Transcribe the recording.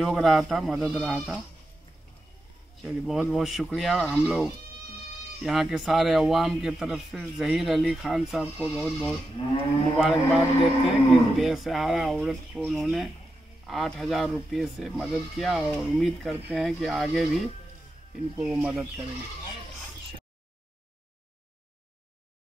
रहा था, मदद रहा था। चलिए, बहुत बहुत शुक्रिया। हम लोग यहाँ के सारे अवाम के तरफ से ज़हीर अली ख़ान साहब को बहुत बहुत मुबारकबाद देते हैं कि इस बेसहारा औरत को उन्होंने 8,000 रुपये से मदद किया और उम्मीद करते हैं कि आगे भी इनको वो मदद करेंगे।